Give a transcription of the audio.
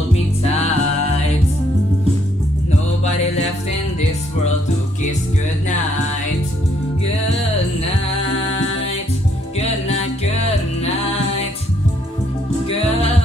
Me tight. Nobody left in this world to kiss goodnight. Good night, good night, good night. Good.